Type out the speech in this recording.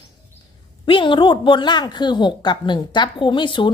วิ่งรูดบนล่างคือ 6 กับ 1 จับคู่มี0